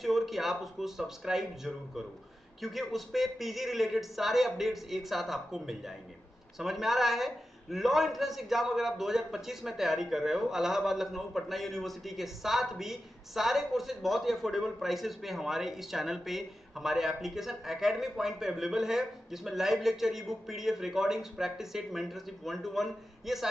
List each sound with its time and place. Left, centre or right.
0.0 s a man's voice: centre